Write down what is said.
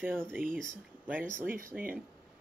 Fill these lettuce leaves in.